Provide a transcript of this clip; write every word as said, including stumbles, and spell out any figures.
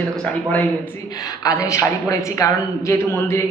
দেখো শাড়ি পরাই হয়েছি। আজ আমি শাড়ি পরেছি কারণ যেহেতু মন্দিরে।